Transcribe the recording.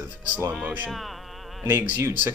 Slow motion, and they exude